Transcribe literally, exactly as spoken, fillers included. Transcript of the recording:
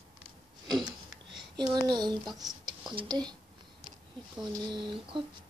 이거는 은박 스티커인데 이거는 컵.